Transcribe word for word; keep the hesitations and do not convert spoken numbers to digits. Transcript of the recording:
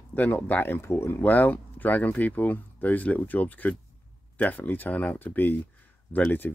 They're not that important. Well, dragon people, those little jobs could definitely turn out to be relatively